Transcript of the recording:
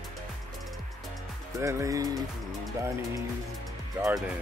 Bentley Donnie's Garden.